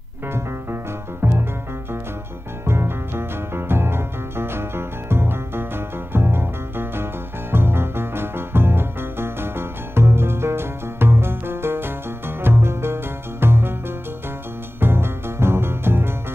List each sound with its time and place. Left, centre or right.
1.2 s music: right
2.6 s music: right